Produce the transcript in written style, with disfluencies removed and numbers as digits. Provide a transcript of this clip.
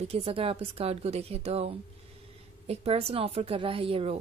Because अगर आप इस कार्ड को देखें तो एक पर्सन ऑफर कर रहा है ये।